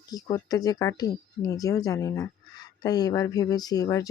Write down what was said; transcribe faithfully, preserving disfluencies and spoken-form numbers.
কী করতে যে কাটি নিজেও জানি না। তাই এবার ভেবেছি এবার।